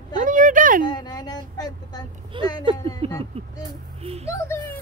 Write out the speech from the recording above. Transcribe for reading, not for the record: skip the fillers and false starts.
When you're done.